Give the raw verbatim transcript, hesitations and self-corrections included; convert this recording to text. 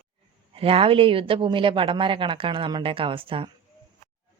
രാവിലെ യുദ്ധഭൂമിയിലെ ഭടന്മാരെ കണക്കാണ് നമ്മുടെയൊക്കെ അവസ്ഥ.